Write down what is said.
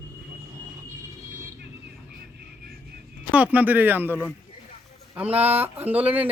আপনাদের এই আন্দোলন? আমরা আন্দোলনে।